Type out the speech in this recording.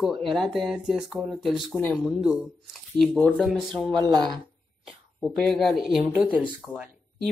ఎలా తయారు చేసుకోవాలో తెలుసుకునే ముందు ఈ బోర్డో మిశ్రమం వల్ల ఉపయోగాలు ఏమిటో తెలుసుకోవాలి. ఈ